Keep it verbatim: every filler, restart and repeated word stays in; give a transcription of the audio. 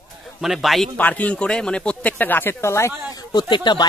মানে bike parking করে মানে প্রত্যেকটা গাছের তলায় প্রত্যেকটা বাইক।